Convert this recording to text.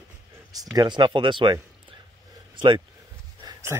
Got to snuffle this way. Slade. Slade.